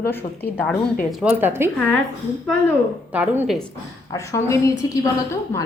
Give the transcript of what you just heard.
সত্যি দারুণ টেস্ট, বল তাথই? হ্যাঁ, খুব ভালো, দারুণ টেস্ট। আর সঙ্গে নিয়েছি কি বলতো?